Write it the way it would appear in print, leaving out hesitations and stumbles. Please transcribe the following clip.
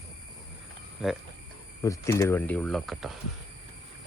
വൃത്തിയുള്ളൊരു വണ്ടി ഉള്ളൊക്കെ കേട്ടോ.